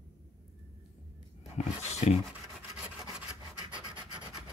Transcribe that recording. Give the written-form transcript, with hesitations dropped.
Let's see.